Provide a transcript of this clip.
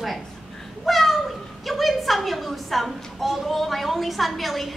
Well, you win some, you lose some. Although my only son Billy